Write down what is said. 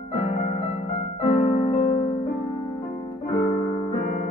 (no speech)